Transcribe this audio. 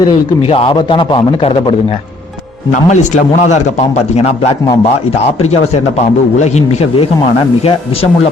மனிதர்களுக்கு மிக ஆபத்தான பாம்புன்னு கருதப்படுதுங்க. நம்ம லிஸ்ட்ல மூணாவதா இருக்க பாம்பு பார்த்தீங்கன்னா பிளாக் மாம்பா. இது ஆப்பிரிக்காவை சேர்ந்த பாம்பு. உலகின் மிக வேகமான மிக விஷமுள்ள